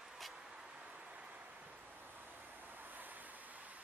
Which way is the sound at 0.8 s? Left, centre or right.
Right.